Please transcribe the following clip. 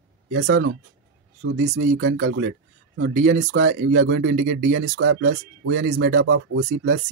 Yes or no? So this way you can calculate. So dn square, we are going to indicate dn square plus ON is made up of OC plus.